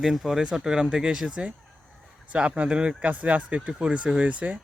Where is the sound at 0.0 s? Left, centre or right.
Centre; by 3.6 s right.